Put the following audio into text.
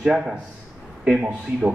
Llagas hemos sido.